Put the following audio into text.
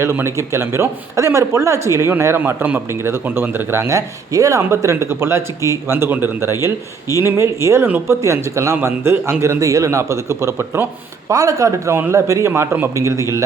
7 மணிக்கு கிளம்பிடும். அதே மாதிரி பொள்ளாச்சியிலையும் நேர மாற்றம் அப்படிங்கிறது கொண்டு வந்திருக்கிறாங்க. 7:52க்கு பொள்ளாச்சிக்கு வந்து கொண்டிருந்த ரயில் இனிமேல் 7:35க்கெல்லாம் வந்து அங்கிருந்து 7:40க்கு புறப்பட்டுரும். பாலக்காடு டவுனில் பெரிய மாற்றம் அப்படிங்கிறது இல்லை.